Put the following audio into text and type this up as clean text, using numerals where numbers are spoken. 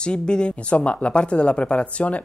Insomma, la parte della preparazione.